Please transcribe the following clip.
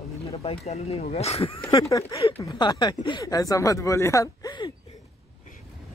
अभी मेरा बाइक चालू नहीं होगा। भाई ऐसा मत बोल यार।